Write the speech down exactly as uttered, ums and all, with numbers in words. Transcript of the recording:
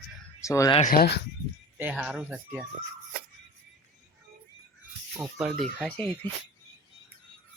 Solar છે, એ સારું છે. અત્યારે ઉપર દેખાય છે અહીંથી.